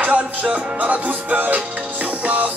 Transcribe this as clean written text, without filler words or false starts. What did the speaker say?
Dans la douce sur place.